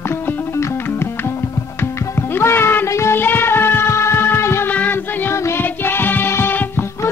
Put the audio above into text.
Ngoyaan duñu leeroo ñu man suñu métier.